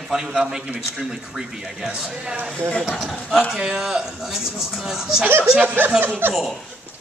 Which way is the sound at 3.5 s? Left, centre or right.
Centre.